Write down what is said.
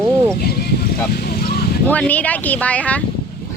ครับ งวดนี้ได้กี่ใบคะ?